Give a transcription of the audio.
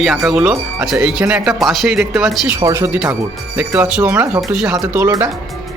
এই আঁকাগুলো। আচ্ছা, এইখানে একটা পাশেই দেখতে পাচ্ছি সরস্বতী ঠাকুর, দেখতে পাচ্ছ তোমরা? সপ্তর্ষি হাতে তোলো ওটা।